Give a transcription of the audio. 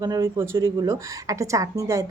দোকানের ওই কচুরিগুলো একটা চাটনি দেয়।